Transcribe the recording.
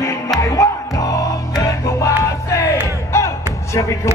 ไหมว่าน้องเดินเข้ามาเซ่ เชฟ